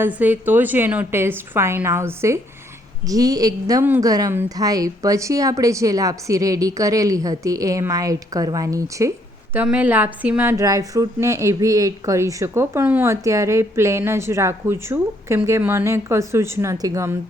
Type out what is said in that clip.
હશે તો જ એનો ટેસ્ટ ફાઇન આવશે. ઘી એકદમ ગરમ થાય પછી આપણે જે લાપસી રેડી કરેલી હતી એ એમાં એડ કરવાની છે. તમે લાપસીમાં ડ્રાયફ્રૂટને એ બી એડ કરી શકો, પણ હું અત્યારે પ્લેન જ રાખું છું, કેમકે મને કશું જ નથી ગમતું.